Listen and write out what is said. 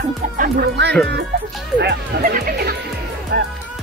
Mana? Ayo.